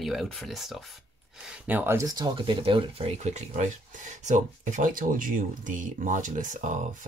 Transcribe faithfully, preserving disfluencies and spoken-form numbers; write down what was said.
Out for this stuff. Now, I'll just talk a bit about it very quickly, right? So if I told you the modulus of